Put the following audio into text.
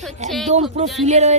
একদম পুরো ফিলে রয়েছে।